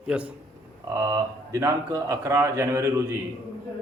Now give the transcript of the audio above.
Yes. दिनांक 11 जानेवारी रोजी.